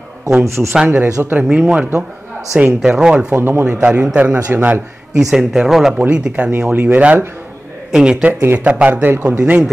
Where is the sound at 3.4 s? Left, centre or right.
Right.